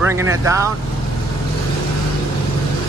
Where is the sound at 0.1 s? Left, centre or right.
Centre.